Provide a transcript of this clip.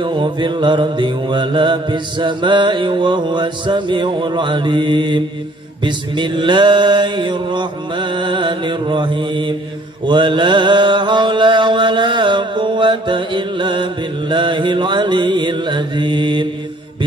Fil ardi wala fis samai wa huwa samiul alim. Bismillahirrahmanirrahim. Wala haula wala quwwata illa billahil aliyyil azim.